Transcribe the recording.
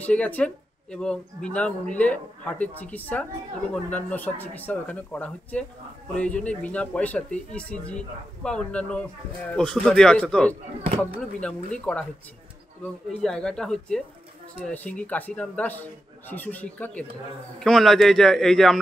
এসে গেছেন এবং বিনামূল্যে হার্টের চিকিৎসা এবং অন্যান্য সব চিকিৎসাও এখানে করা হচ্ছে। প্রয়োজনে বিনা পয়সাতে ইসিজি বা অন্যান্য ওষুধও দেওয়া হচ্ছে তো? সবগুলো বিনামূল্যেই করা হচ্ছে। এবং এই জায়গাটা হচ্ছে সিঙ্গি কাশিরাম দাস শিশু শিক্ষা কেন্দ্র। কেমন লাগছে এই যে?